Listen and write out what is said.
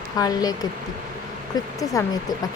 ഹാളിലേക്കെത്തി. കൃത്യസമയത്ത്.